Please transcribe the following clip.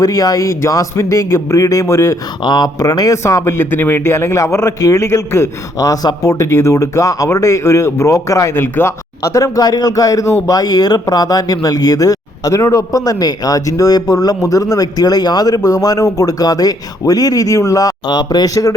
ഉപരിയായി ജാസ്മിന്റെയും ഗബ്രിയുടെയും ഒരു പ്രണയ സാഫല്യത്തിന് വേണ്ടി അല്ലെങ്കിൽ അവരുടെ കേളികൾക്ക് സപ്പോർട്ട് ചെയ്തു കൊടുക്കുക, അവരുടെ ഒരു ബ്രോക്കറായി നിൽക്കുക, അത്തരം കാര്യങ്ങൾക്കായിരുന്നു ബായി ഏറെ പ്രാധാന്യം നൽകിയത്. അതിനോടൊപ്പം തന്നെ ജിന്റോയെ പോലുള്ള മുതിർന്ന വ്യക്തികളെ യാതൊരു ബഹുമാനവും കൊടുക്കാതെ വലിയ രീതിയിലുള്ള പ്രേക്ഷകരുടെ